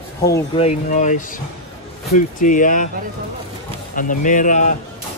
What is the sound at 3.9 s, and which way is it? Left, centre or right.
Speech, left.